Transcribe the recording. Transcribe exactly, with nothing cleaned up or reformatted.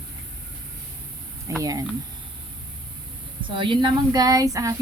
Ayan. So, yun lamang guys, ang aking